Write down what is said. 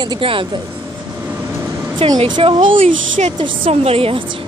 At the ground, but trying to make sure, holy shit, there's somebody out there.